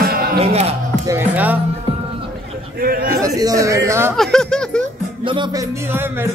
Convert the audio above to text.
Venga, de verdad. Eso ha sido de verdad. No me ha ofendido, en verdad.